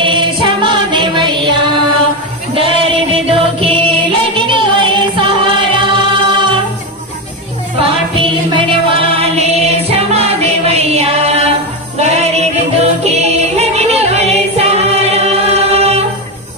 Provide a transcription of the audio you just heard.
क्षमा देवैया, गरीब दुखी लगिन होए सहारा। पापी मन वाले क्षमा देवैया, गरीब दुखी लगिन होए सहारा।